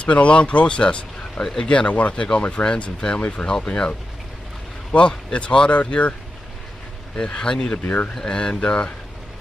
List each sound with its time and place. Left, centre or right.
0.0 s speech: left
1.8 s speech: left
4.9 s speech: left
7.2 s speech: left
7.7 s speech: left
8.1 s speech: centre
8.5 s speech: left